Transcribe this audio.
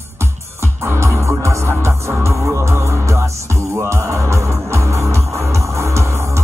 Ikkunasta katson ruohon kasvua.